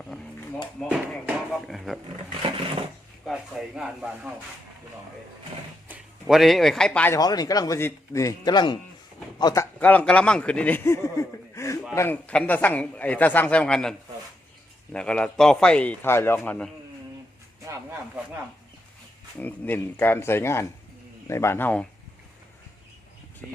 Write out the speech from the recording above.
เหมาะ เหมาะแฮง เหมาะกับการใช้งานบ้านเฮา พี่น้องเอ้ย วันนี้เอ้ย ขายปลาเจ้าของนี่กำลังไปสิ นี่กำลังเอากำลังกะละมังขึ้นนี่ นี่กำลังขันตาชั่ง ไอ้ตาชั่งใส่ของกันนั่น ครับ แล้วก็ละต่อไฟถ่ายแล้วกันนะ งาม งามครับ งาม เน้นการใช้งานในบ้านเฮา